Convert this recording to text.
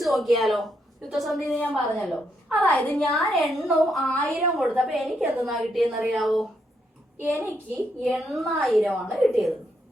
നോക്കിയാലോ, ദ്വിത്വസന്ധി എന്ന് ഞാൻ പറഞ്ഞല്ലോ. അതായത് ഞാൻ എണ്ണവും 1000 കൊടുത്തപ്പോ എനിക്ക് എന്തെന്നാ കിട്ടിയെന്നറിയാവോ? എനിക്ക് 8000 ആണ് കിട്ടിയത്.